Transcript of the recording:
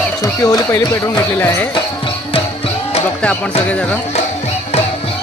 छोटी होली पहिली पेटवून घेतलेली आहे. बघताय आपण सगळेजण.